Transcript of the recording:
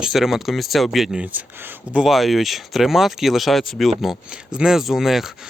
Чотири маткомісця об'єднуються. Вбивають три матки і лишають собі одну. Знизу у них.